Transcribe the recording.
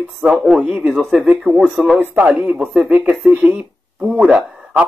São horríveis. Você vê que o urso não está ali, você vê que é CGI pura. A